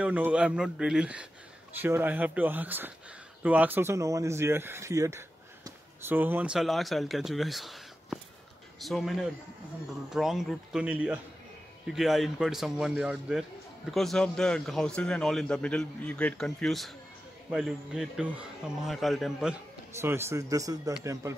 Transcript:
No, I'm not really sure. I have to ask. To ask also, no one is here yet. So once I'll ask, I'll catch you guys. So मैंने wrong route तो नहीं लिया क्योंकि I inquired someone out there. Because of the houses and all in the middle, you get confused while you get to a Mahakal temple. So this is the temple.